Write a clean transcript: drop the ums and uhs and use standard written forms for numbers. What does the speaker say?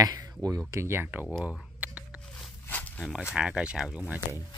Ui Kiên Giang trời ơi. Mới thả cây sào xuống mà chị.